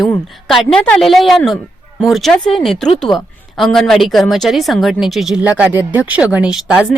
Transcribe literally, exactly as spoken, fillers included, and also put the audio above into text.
घेऊन काढण्यात आलेल्या या न- मोर्चाचे नेतृत्व अंगणवाडी कर्मचारी संघटनेचे जिल्हा कार्याध्यक्ष गणेश ताजने.